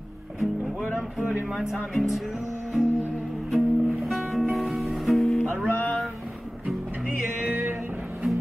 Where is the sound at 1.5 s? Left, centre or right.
Centre.